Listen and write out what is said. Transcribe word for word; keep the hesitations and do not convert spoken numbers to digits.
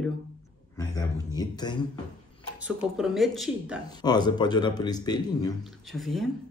Mas tá bonita, hein? Sou comprometida. Ó, você pode olhar pelo espelhinho. Deixa eu ver.